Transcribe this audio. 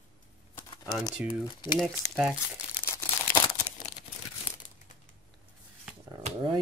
On to the next pack. Alright.